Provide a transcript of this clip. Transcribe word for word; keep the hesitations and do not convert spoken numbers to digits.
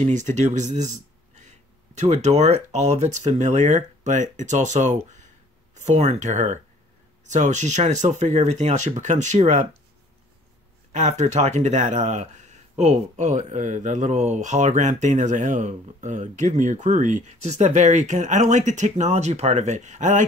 Needs to do, because this, to Adora, all of it's familiar, but it's also foreign to her. So she's trying to still figure everything out. She becomes She-Ra after talking to that, uh, oh, oh, uh, that little hologram thing that's like, oh, uh, give me a query. Just that very kind of, I don't like the technology part of it. I like